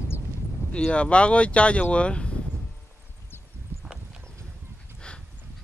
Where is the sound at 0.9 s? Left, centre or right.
Centre.